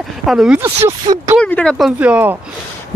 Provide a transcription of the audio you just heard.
渦潮すっごい見たかったんですよ。